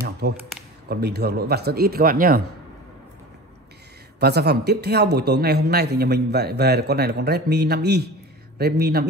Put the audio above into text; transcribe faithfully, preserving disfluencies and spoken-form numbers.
Hỏng thôi. Còn bình thường lỗi vặt rất ít các bạn nhé. Và sản phẩm tiếp theo buổi tối ngày hôm nay thì nhà mình về về con này là con Redmi năm i. Redmi năm.